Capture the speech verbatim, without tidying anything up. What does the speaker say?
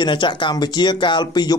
ណាចក្រកម្ពុជាកាលពីយប់។